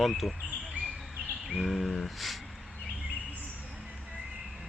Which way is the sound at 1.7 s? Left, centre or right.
Centre.